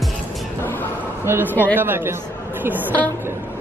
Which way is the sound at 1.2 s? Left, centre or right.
Right.